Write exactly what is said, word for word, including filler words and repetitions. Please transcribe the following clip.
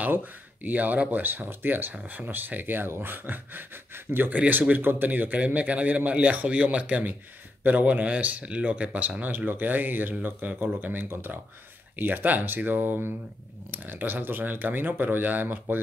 Y ahora pues, hostias, no sé qué hago. Yo quería subir contenido, créanme que a nadie le ha jodido más que a mí. Pero bueno, es lo que pasa, ¿no? Es lo que hay y es lo que, con lo que me he encontrado. Y ya está, han sido resaltos en el camino, pero ya hemos podido.